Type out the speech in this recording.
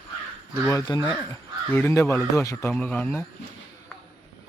അതുപോലെ തന്നെ വീടിന്റെ വലതുവശത്താണ് നമ്മൾ കാണുന്നത്.